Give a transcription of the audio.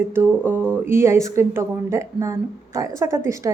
ಇತ್ತು. ಈ ice cream ತೊಗೊಂಡೆ ನಾನು, ಸಖತ್ ಇಷ್ಟ.